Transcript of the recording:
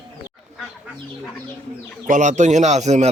কলা তো এখানে আছে।